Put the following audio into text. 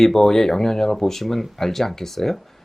네이버의 영향력을 보시면 알지 않겠어요?